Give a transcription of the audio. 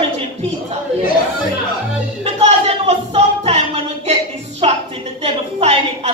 Peter. Because you know, sometimes when we get distracted, the devil find it.